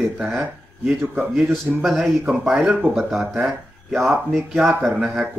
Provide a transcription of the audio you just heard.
देता है, ये जो सिंबल है ये कंपाइलर को बताता है कि आपने क्या करना है।